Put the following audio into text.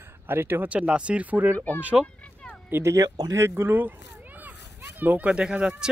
আর এটা হচ্ছে নাসিরপুরের অংশ। এদিকে অনেকগুলো নৌকা দেখা যাচ্ছে।